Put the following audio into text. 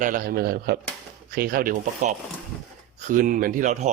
ได้แล้วเห็นไหมครับโอเคครับเดี๋ยวผมประกอบ คืนเหมือนที่เราถอด